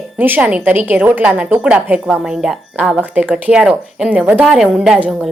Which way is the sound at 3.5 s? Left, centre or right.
Centre.